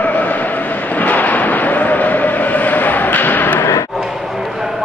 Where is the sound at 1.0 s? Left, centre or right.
Left.